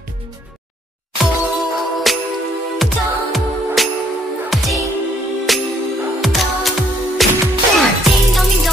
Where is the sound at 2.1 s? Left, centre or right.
Centre.